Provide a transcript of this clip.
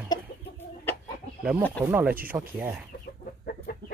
Lawv muaj qhauv noj lawv tsis tshua khiav.